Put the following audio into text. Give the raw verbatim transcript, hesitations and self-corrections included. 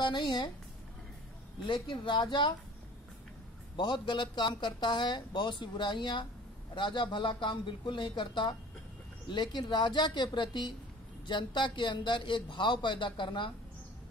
नहीं है, लेकिन राजा बहुत गलत काम करता है, बहुत सी बुराइयां, राजा भला काम बिल्कुल नहीं करता, लेकिन राजा के प्रति जनता के अंदर एक भाव पैदा करना।